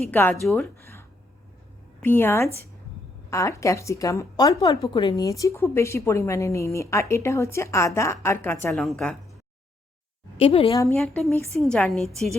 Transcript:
গাজর, পেঁয়াজ আর ক্যাপসিকাম অল্প অল্প করে নিয়েছি, খুব বেশি পরিমাণে নিইনি। আর এটা হচ্ছে আদা আর কাঁচা লঙ্কা। এবারে আমি একটা মিক্সিং জার নিচ্ছি।